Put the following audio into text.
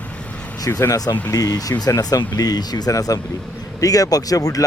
शिवसेना संपली, शिवसेना संपली, शिवसेना संपली. ठीक आहे, पक्ष फुटला.